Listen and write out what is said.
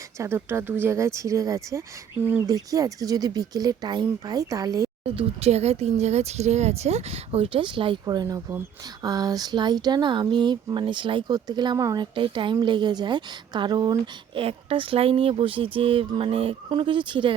চাদরটা দু জায়গায় ছিঁড়ে গেছে। দেখি আজকে যদি বিকেলে টাইম পাই তাহলে দু জায়গায় তিন জায়গায় ছিঁড়ে গেছে, ওইটা সেলাই করে নেবো। আর সেলাইটা না আমি মানে সেলাই করতে গেলে আমার অনেকটাই টাইম লেগে যায়, কারণ একটা সেলাই নিয়ে বসি যে মানে কোনো কিছু ছিঁড়ে।